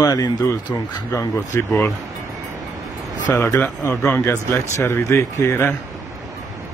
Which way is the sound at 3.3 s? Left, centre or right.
Left.